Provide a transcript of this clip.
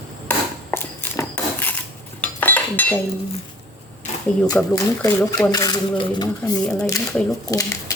เกรงใจลุง ไปอยู่กับลุงไม่เคยรบกวนอะไรลุงเลยนะคะ มีอะไรไม่เคยรบกวน